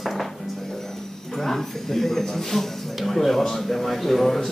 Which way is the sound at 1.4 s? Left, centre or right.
Centre.